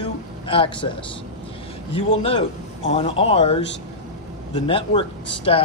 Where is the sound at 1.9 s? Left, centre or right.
Centre.